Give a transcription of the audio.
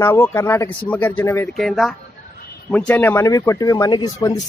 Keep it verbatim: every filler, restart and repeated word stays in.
ನಾವು ಕರ್ನಾಟಕ ಸಿಂಹಗರ್ಜನೆ ವೇದಿಕೆಯಿಂದ ಮುಂಚೆನೆ ಮನವಿ ಕೊಟ್ಟಿವಿ, ಮನವಿಗೆ ಸ್ಪಂದಿಸಿ.